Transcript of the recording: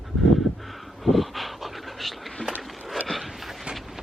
Arkadaşlar.